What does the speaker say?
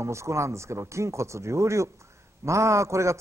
息子なんですけど、筋骨隆々。まあこれが。